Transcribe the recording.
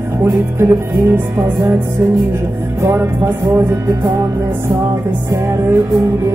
Улитка любви сползает все ниже. Город возводит бетонные соты, серые ульи.